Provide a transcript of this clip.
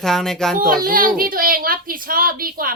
ทางในการ พูด ต่อสู้ เรื่องที่ตัวเองรับผิดชอบดีกว่า